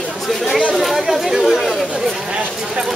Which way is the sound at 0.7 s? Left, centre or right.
Centre.